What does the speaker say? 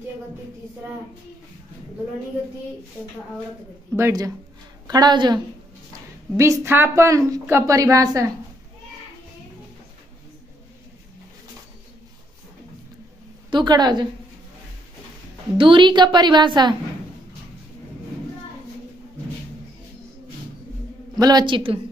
गति, तीसरा दोलनीय गति, चौथा आवर्त गति। बैठ जाओ, खड़ा हो जाओ। विस्थापन का परिभाषा। तू खड़ा हो जा। दूरी का परिभाषा बोलो बच्ची तू।